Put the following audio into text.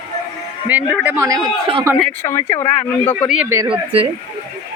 Main রোডে মনে হচ্ছে অনেক সমস্যা, ওরা আনন্দ করিয়ে বের হচ্ছে।